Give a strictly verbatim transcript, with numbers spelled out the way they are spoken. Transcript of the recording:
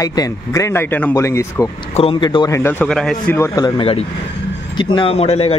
I ten, grand i ten हम बोलेंगे इसको। क्रोम के डोर हैंडल्स वगैरह है, सिल्वर कलर में गाड़ी। कितना मॉडल है गाड़ी?